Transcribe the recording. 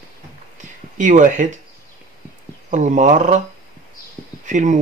I1 المار في.